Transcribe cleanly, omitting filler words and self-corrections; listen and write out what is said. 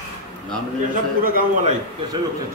नाम लेने से पूरा गांव वाला ही के सहयोग से।